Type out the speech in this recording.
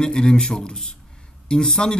Elemiş oluruz. İnsan.